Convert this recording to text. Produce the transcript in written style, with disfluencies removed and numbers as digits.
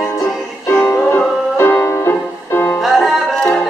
들이키고 바라봐.